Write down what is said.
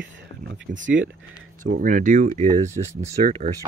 I don't know if you can see it. So what we're going to do is just insert our